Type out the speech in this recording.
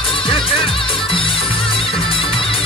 Gel.